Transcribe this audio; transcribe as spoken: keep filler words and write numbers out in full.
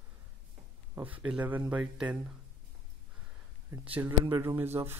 of eleven by ten, and children bedroom is of